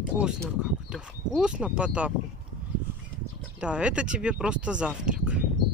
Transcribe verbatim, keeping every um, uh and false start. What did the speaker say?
Вкусно как-то. Вкусно, Потапу. Да, это тебе просто завтрак.